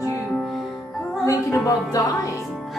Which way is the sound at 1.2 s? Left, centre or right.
Left.